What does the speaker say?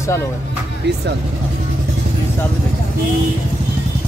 साल हो गए। 20 साल। 20 साल से।